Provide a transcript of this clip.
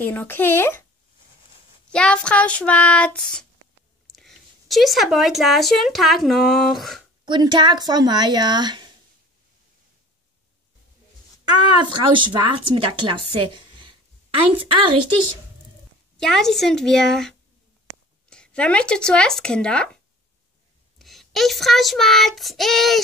Gehen, okay? Ja, Frau Schwarz. Tschüss, Herr Beutler. Schönen Tag noch. Guten Tag, Frau Meier. Ah, Frau Schwarz mit der Klasse. 1a, richtig? Ja, die sind wir. Wer möchte zuerst, Kinder? Ich, Frau Schwarz, ich.